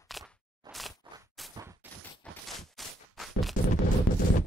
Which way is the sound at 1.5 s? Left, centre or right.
Centre.